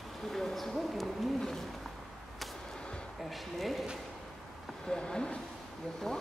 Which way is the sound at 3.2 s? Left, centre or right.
Centre.